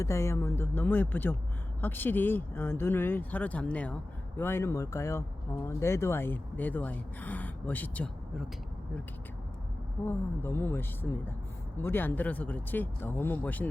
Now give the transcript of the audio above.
다이아몬드 너무 예쁘죠? 확실히 눈을 사로잡네요. 이 아이는 뭘까요? 레드와인, 레드와인. 멋있죠? 이렇게 이렇게. 와, 너무 멋있습니다. 물이 안 들어서 그렇지 너무 멋있네.